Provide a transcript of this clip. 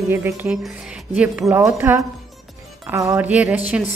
ये देखें, ये पुलाव था और ये रशियन।